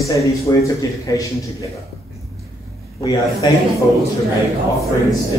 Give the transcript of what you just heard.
Say these words of dedication together. We are thankful to make offerings.